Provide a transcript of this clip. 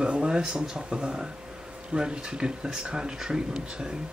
Bit of lace on top of there, ready to give this kind of treatment to.